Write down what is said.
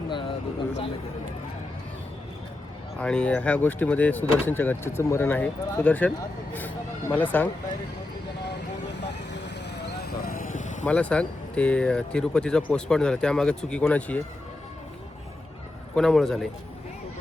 दुकान बंद केलेलं आहे. आणि ह्या गोष्टीमध्ये सुदर्शनच्या घरचेचं मरण आहे. सुदर्शन, मला सांग, ते तिरुपतीचा पोस्टपोन झाला, त्यामागे चुकी कोणाची आहे? कोणामुळे झाले?